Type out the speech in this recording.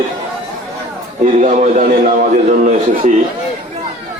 ঈদগাহ ময়দানে নামাজের জন্য এসেছি।